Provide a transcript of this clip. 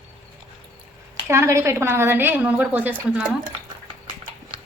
Can కడిగి పెట్టుకున్నాను కదండి, నూనె కూడా పోసేసుకుంటున్నాను.